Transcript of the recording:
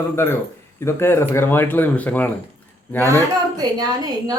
എന്താ അറിയോ, ഇതൊക്കെ രസകരമായിട്ടുള്ള നിമിഷങ്ങളാണ്. ഞാനോർത്തേ, ഞാനേ.